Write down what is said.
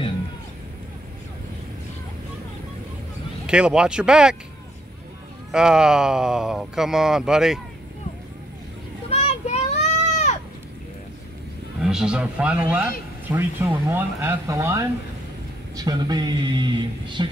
Caleb, watch your back. Oh, come on, buddy. Come on, Caleb! This is our final lap. 3, 2, and 1 at the line. It's going to be 6.